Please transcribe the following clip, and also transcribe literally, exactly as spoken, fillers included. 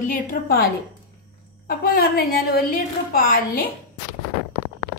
ഒരു ലിറ്റർ പാല്. അപ്പോൾ എന്ന് പറഞ്ഞു കഴിഞ്ഞാൽ ഒരു ലിറ്റർ പാലിന്.